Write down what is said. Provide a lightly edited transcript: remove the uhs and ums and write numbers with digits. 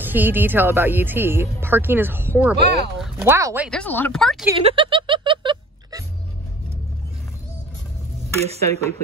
Key detail about UT, parking is horrible. Wow. Wow, wait, there's a lot of parking. Be aesthetically pleasing.